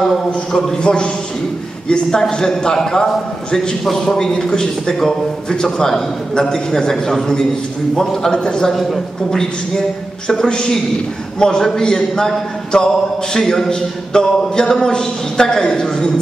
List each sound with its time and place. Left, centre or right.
0.0 s a man's voice: centre
0.8 s a man's voice: left